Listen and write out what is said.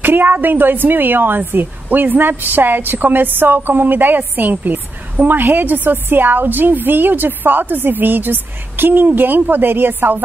Criado em 2011, o Snapchat começou como uma ideia simples, uma rede social de envio de fotos e vídeos que ninguém poderia salvar.